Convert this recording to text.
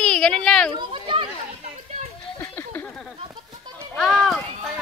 Ganun lang. Out!